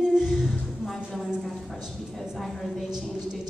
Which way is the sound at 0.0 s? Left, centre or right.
Centre.